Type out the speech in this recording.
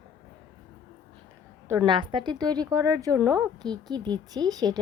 তো নাস্তাটি তৈরি করার জন্য কি কি দিচ্ছি সেটা।